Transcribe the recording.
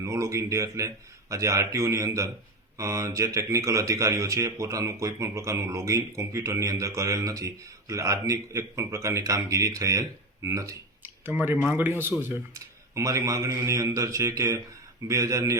નો login day એટલે આજે આરટીઓની અંદર જે ટેકનિકલ અધિકારીઓ છે એ પોતાનું કોઈ પણ પ્રકારનું લોગિન કોમ્પ્યુટરની અંદર કરેલ નથી, એટલે આજની એક પણ પ્રકારની કામગીરી થયેલ નથી. તમારી માંગણીઓ શું છે? અમારી માંગણીઓની અંદર છે કે 2000ની.